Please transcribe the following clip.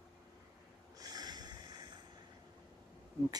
Okay.